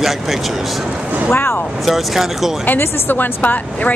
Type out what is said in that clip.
Exact pictures. Wow. So it's kind of cool. And this is the one spot right